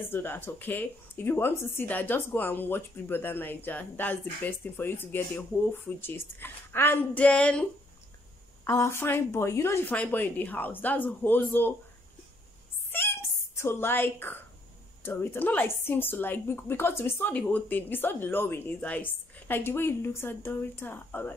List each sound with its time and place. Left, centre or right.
0.1 s speech: left
8.6 s a woman's voice: left
9.8 s speech: left
12.9 s a sound: left
13.6 s speech: left
17.3 s speech: centre